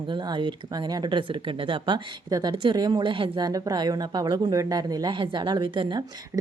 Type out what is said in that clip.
ആയിരിക്കും. അങ്ങനെയാണ് ഡ്രസ്സ് എടുക്കേണ്ടത്. അപ്പോൾ ഇത്താത്തയുടെ ചെറിയ മോള് ഹെസാന്റെ പ്രായമാണ്. അപ്പോൾ അവളെ കൊണ്ടുപോയിട്ടുണ്ടായിരുന്നില്ല. ഹെസായുടെ അളവിൽ തന്നെ.